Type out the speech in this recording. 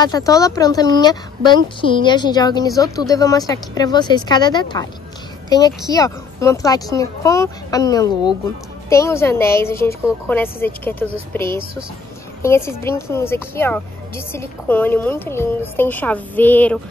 Tá toda pronta a minha banquinha, a gente já organizou tudo, eu vou mostrar aqui pra vocês cada detalhe. Tem aqui, ó, uma plaquinha com a minha logo. Tem os anéis, a gente colocou nessas etiquetas os preços. Tem esses brinquinhos aqui, ó, de silicone, muito lindos. Tem chaveiro.